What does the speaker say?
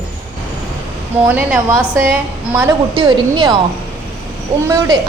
മോനെ നവാസേ, ഉമ്മാന്റെ കുട്ടി ഒരുങ്ങിയോ? ഉമ്മയുടെ